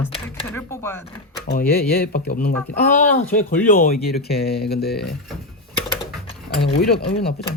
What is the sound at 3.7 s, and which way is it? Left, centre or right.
Speech, left.